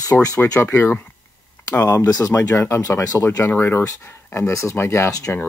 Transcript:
Source switch up here. This is my solar generators, and this is my gas generator.